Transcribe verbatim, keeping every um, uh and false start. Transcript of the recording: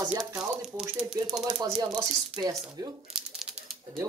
Fazer a calda e pôr os temperos para nós fazer a nossa espessa, viu? Entendeu?